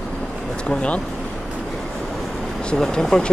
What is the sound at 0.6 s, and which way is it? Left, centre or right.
Speech, left.